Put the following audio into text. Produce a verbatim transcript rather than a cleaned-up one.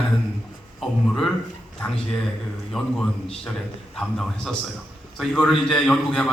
업무를 당시에 그 연구원 시절에 담당을 했었어요. 그래서 이거를 이제 연구개발.